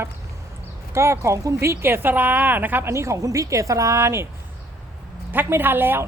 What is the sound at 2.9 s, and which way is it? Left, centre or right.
Speech, right.